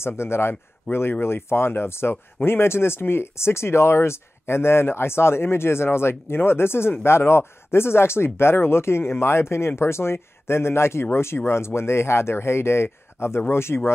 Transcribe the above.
Something that I'm really, really fond of. So when he mentioned this to me, $60, and then I saw the images and I was like, you know what, this isn't bad at all. This is actually better looking, in my opinion, personally, than the Nike Roshe Runs when they had their heyday of the Roshe Run.